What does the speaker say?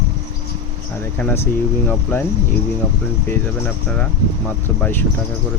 আর এখানে আছে ইউবিং offline. ইউবিং offline পেয়ে যাবেন আপনারা মাত্র 2200 টাকা করে।